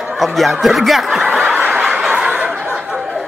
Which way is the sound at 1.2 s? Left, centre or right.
Right.